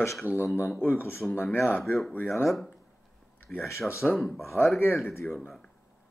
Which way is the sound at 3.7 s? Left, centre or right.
Left.